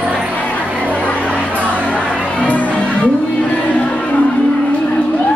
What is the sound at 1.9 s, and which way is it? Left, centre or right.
Music, left.